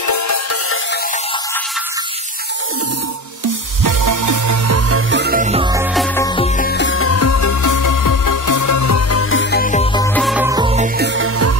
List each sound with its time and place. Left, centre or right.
0.0 s music: left
3.8 s music: right; by 5.9 s centre
5.9 s music: centre
10.0 s music: centre
11.0 s music: right